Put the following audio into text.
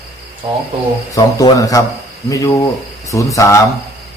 สองตัว สองตัวนะครับ มีอยู่03